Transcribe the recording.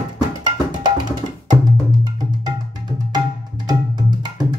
(no speech)